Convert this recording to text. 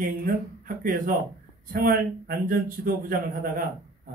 있는 학교에서 생활안전지도부장을 하다가